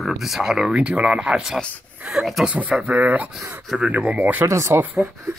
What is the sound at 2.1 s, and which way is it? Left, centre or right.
Speech, centre.